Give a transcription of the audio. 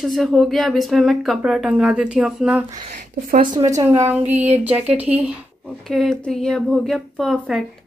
अच्छे से हो गया। अब इसमें मैं कपड़ा टंगा देती हूँ अपना। तो फर्स्ट मैं टंगाऊंगी ये जैकेट ही। ओके, तो ये अब हो गया परफेक्ट।